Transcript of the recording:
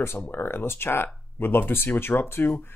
Somewhere and let's chat. Would love to see what you're up to.